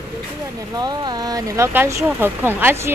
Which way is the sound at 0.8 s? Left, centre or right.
Centre.